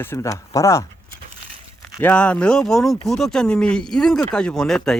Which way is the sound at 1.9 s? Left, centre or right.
Centre.